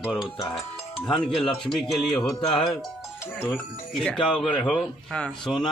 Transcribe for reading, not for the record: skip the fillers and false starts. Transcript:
पर होता है, धन के लक्ष्मी के लिए होता है। तो इसका अगर हो। हाँ। सोना।